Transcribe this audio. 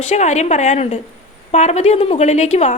കാര്യം പറയാനുണ്ട്. പാർവതി ഒന്ന് മുകളിലേക്ക് വാ.